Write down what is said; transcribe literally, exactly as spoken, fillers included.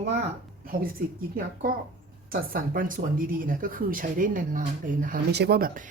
ว่า หกสิบสี่ กิกเนี่ยก็จัดสรรปันส่วนดีๆนะก็คือใช้ได้นานๆเลยนะคะ ไม่ใช่ว่าแบบ